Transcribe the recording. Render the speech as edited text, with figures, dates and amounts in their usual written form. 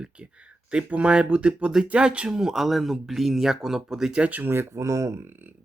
Типу, має бути по-дитячому, але ну блін, як воно по-дитячому, як воно.